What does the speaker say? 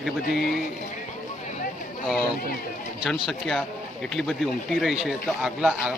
એટલી બધી જનસંખ્યા એટલી બધી ઉમટી રહી છે, તો આગલા.